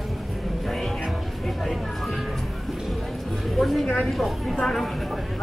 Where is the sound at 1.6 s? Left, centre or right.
Centre.